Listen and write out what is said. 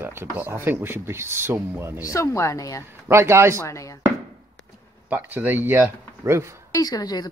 But I think we should be somewhere near. Somewhere near. Right, guys. Somewhere near. Back to the roof. He's going to do the